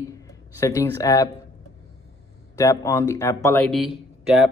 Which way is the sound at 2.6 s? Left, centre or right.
Centre.